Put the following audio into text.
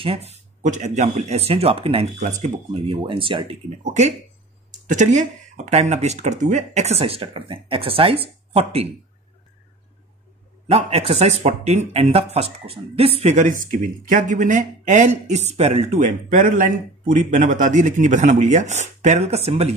हैं, कुछ एग्जाम्पल ऐसे हैं जो आपके 9th class के बुक में भी है, वो एनसीईआरटी की में। ओके, तो चलिए अब टाइम ना वेस्ट करते हुए एक्सरसाइज स्टार्ट करते हैं। Exercise 14। Now exercise 14 and the first question. This figure is given. क्या गिवन है? L is parallel to M. Parallel line पूरी मैंने बता दी, लेकिन ये बताना भूल गया। पैरेलल का सिंबल।